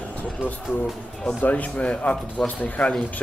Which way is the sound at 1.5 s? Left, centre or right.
Left.